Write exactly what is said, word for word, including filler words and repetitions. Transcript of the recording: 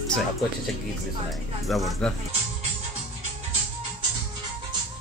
आपको अच्छे अच्छे गीत भी सुनाएंगे। ज़बरदस्त।